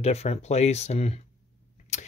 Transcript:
Different place, and